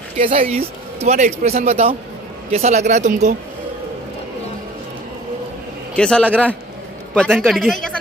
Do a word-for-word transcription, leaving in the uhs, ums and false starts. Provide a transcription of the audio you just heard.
कैसा इस तुम्हारा एक्सप्रेशन बताओ, कैसा लग रहा है तुमको, कैसा लग रहा है? पतंग कट गई।